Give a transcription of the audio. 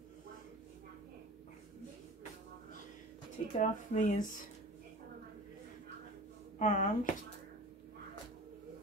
Take off these arms.